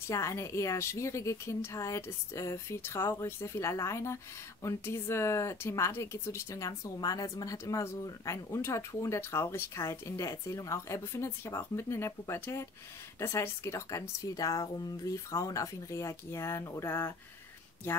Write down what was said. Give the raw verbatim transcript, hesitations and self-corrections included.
Ja eine eher schwierige Kindheit, ist äh, viel traurig, sehr viel alleine und diese Thematik geht so durch den ganzen Roman. Also man hat immer so einen Unterton der Traurigkeit in der Erzählung auch. Er befindet sich aber auch mitten in der Pubertät. Das heißt, es geht auch ganz viel darum, wie Frauen auf ihn reagieren oder ja,